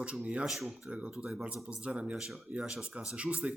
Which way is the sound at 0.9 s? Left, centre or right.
Right.